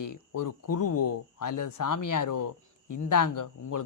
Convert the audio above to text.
ஒரு குருவோ அல்லது சாமியாரோ இந்தாங்க உங்களுக்கு.